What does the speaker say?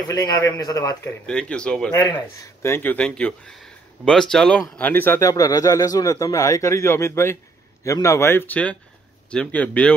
Feeling આવે એમની સાથે વાત કરીને. Thank you so much. Very nice. Thank you, thank you. બસ ચાલો, આની સાથે આપણે રજા લેશું ને તમે હાઈ કરી દો. અમિતભાઈ એમના વાઈફ છે, જેમ કે બે.